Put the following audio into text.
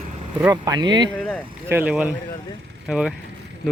पूर्ण पाणी आहे लेवल. हे बघा.